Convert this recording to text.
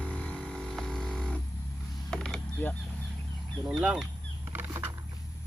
Yeah. Ganun lang.